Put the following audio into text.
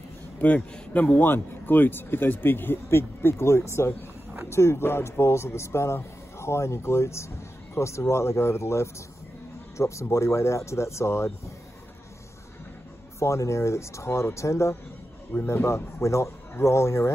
Boom. Number one, glutes. Hit those big, big, big glutes. So two large balls of the spanner, high in your glutes, cross the right leg over the left, drop some body weight out to that side. Find an area that's tight or tender. Remember, we're not rolling around.